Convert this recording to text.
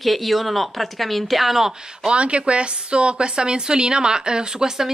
Che io non ho praticamente. Ah no, ho anche questa mensolina, ma su questa